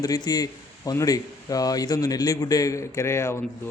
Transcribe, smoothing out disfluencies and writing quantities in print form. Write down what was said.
ರೀತಿ ಒಂದು ನೋಡಿ, ಇದೊಂದು ನೆಲ್ಲಿಗುಡ್ಡೆ ಕೆರೆಯ ಒಂದು.